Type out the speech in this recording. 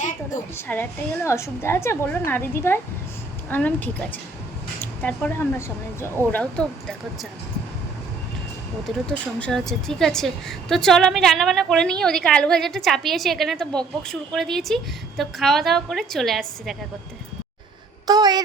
তোরা কি 8:30 গেলে অসুবিধা আছে? বললো না দিদি ভাই। আনলাম ঠিক আছে। তারপরে আমরা সামনে ওরাও তো দেখো ওদেরও তো সংসার আছে, ঠিক আছে। তো চলো আমি রান্নাবান্না করে নিই, ওদিকে আলু ভাজাটা চাপিয়ে এসে এখানে তো বক বক শুরু করে দিয়েছি। তো খাওয়া দাওয়া করে চলে আসছি দেখা করতে। তো এই।